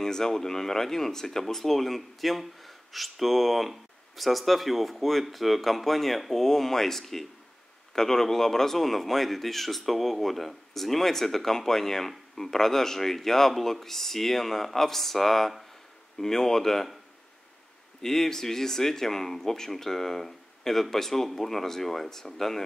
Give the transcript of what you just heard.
Завода номер 11 обусловлен тем, что в состав его входит компания ООО «Майский», которая была образована в мае 2006 года. Занимается эта компания продажей яблок, сена, овса, меда. И в связи с этим, в общем-то, этот поселок бурно развивается в данное